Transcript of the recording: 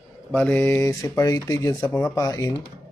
Bale, separated yan sa mga pain.